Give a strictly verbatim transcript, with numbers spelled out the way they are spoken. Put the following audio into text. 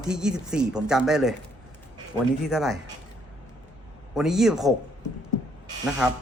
ที่ ยี่สิบสี่ ผมจำได้เลย วันนี้ที่เท่าไหร่ วันนี้ ยี่สิบหก นะครับ